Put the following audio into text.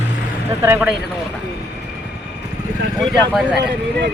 ഇത് ഇത്രയും കൂടെ 200 രൂപ. 150 തരാം.